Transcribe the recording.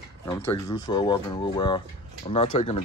I'm gonna take Zeus for a walk in a little while. I'm not taking the